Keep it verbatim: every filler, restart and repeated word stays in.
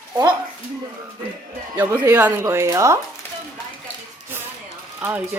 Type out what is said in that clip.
어? 여보세요 하는 거예요? 아, 이게.